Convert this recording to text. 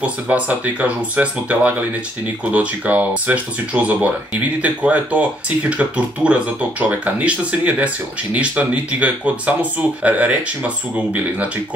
Posle 2 sata i kažu: sve smo te lagali, neće ti niko doći, kao sve što si čuo zaboravi. I vidite koja je to psihička tortura za tog čoveka. Ništa se nije desilo, znači ništa, niti ga je kod, samo su rečima su ga ubili. Znači,